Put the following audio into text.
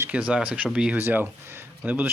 Зараз, якщо б їх взяв, вони будуть.